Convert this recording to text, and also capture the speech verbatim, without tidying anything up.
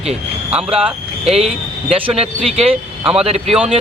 আমরা এই দেশনেত্রীকে, আমাদের প্রিয়।